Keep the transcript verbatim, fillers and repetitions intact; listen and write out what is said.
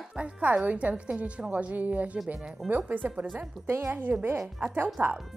Mas, claro, eu entendo que tem gente que não gosta de R G B, né? O meu P C, por exemplo, tem R G B até o talo.